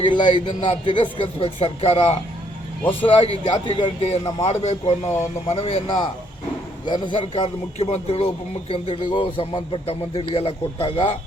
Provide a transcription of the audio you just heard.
ಇಲ್ಲ, ಇದನ್ನು ತಿರಸ್ಕರಿಸಬೇಕು ಸರ್ಕಾರ, ಹೊಸದಾಗಿ ಜಾತಿ ಗಣತಿಯನ್ನು ಮಾಡಬೇಕು ಅನ್ನೋ ಒಂದು ಮನವಿಯನ್ನು ಘನ ಸರ್ಕಾರದ ಮುಖ್ಯಮಂತ್ರಿಗಳು, ಉಪಮುಖ್ಯಮಂತ್ರಿಗಳಿಗೂ, ಸಂಬಂಧಪಟ್ಟ ಮಂತ್ರಿಗಳಿಗೆಲ್ಲ ಕೊಟ್ಟಾಗ.